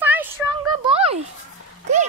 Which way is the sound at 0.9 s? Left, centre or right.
Centre.